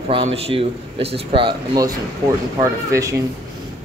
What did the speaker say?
Promise you, this is probably the most important part of fishing.